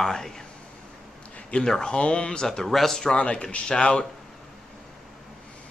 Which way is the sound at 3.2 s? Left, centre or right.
Left.